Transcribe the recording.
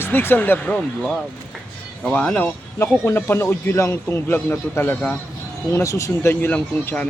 Nixon Lebron Vlog. Gawa ano, naku, kung napanood nyo lang tong vlog na to talaga, kung nasusundan nyo lang tong channel.